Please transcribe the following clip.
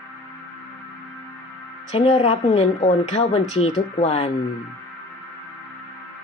ฉันได้รับเงินโอนเข้าบัญชีทุกวัน